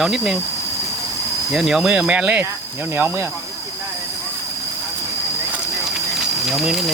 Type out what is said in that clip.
ยวนิดนึง เหนียวเหนียวมือแมนเลย เหนียวเหนียวมือ เหนียวมือนิดนึง